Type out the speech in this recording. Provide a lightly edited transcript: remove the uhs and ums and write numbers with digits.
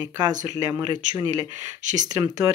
Necazurile, amărăciunile și strâmtorile.